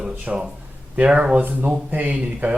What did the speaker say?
그렇죠. There was no pain이니까요.